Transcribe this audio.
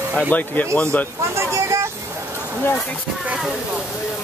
I'd like to get one, but